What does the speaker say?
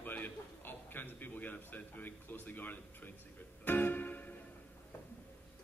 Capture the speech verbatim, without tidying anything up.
All kinds of people get upset. It's a very closely guarded trade secret.